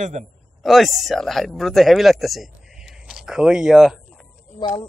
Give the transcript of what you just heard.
ওই শালা হাইব্রো তো হেভি লাগতেছে। খইয়া।